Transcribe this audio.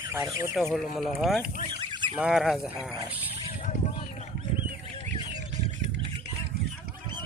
আর ওটা হলো মনে হয় মহারাজ হাঁস।